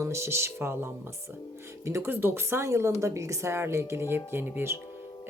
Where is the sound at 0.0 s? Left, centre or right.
Right.